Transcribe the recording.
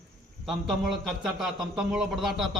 ತಮ್ಮ ತಮ್ಮೊಳಗೆ ಕಚ್ಚಾಟ, ತಮ್ಮ ತಮ್ಮೊಳಗೆ ಬಡದಾಟ.